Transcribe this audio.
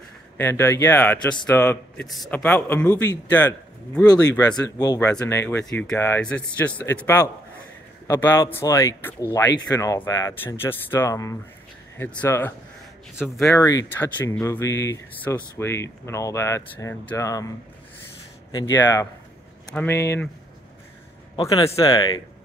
And yeah, just it's about a movie that really will resonate with you guys. It's about like life and all that, and just it's a very touching movie, so sweet and all that, and yeah, I mean, what can I say?